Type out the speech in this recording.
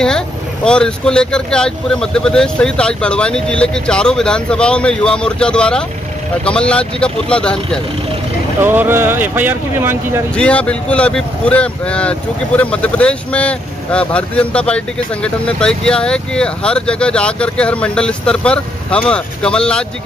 है और इसको लेकर के आज पूरे मध्य प्रदेश सहित आज बड़वानी जिले के चारों विधानसभाओं में युवा मोर्चा द्वारा कमलनाथ जी का पुतला दहन किया गया। और एफआईआर की भी मांग की जा रही है। जी हाँ, बिल्कुल। अभी चूंकि पूरे मध्य प्रदेश में भारतीय जनता पार्टी के संगठन ने तय किया है कि हर जगह जा करके हर मंडल स्तर पर हम कमलनाथ जी।